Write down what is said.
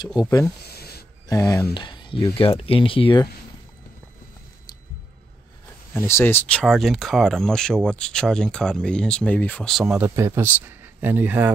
To open, and you got in here, and it says charging card. I'm not sure what charging card means, maybe for some other purpose. And you have